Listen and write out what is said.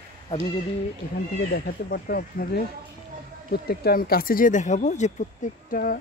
আমি যদি এখান থেকে দেখাতে পারতাম আপনাদের প্রত্যেকটা, আমি কাছে যেয়ে দেখাবো যে প্রত্যেকটা।